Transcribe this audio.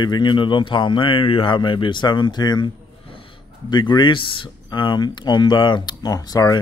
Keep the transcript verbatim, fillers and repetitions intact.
Living in Udon Thani, you have maybe seventeen degrees um, on the, no, sorry.